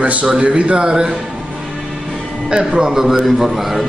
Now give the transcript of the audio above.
Messo a lievitare, è pronto per infornare.